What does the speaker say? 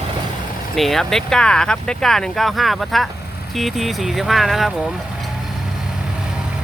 นี่ครับเด็กก้าครับเด็กก้า195ปะทะ TT 45นะครับผม